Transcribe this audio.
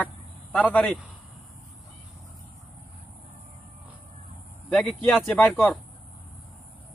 তাড়াতাড়ি। ব্যাগে কি আছে বাইর কর।